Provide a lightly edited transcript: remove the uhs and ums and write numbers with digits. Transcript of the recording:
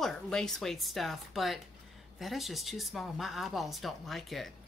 Lace weight stuff, but that is just too small. My eyeballs don't like it.